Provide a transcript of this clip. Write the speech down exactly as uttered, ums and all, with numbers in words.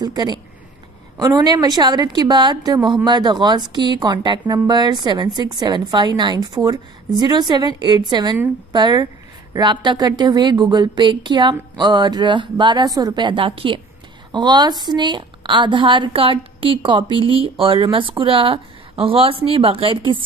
करें। उन्होंने मशावरत के बाद मोहम्मद गौस की contact number seven six seven five nine four zero seven eight seven पर राब्ता करते हुए गूगल पे किया और बारह सौ रुपये अदा किए। गौस ने आधार कार्ड की कॉपी ली और मज़कूरा गौस ने बगैर किसी।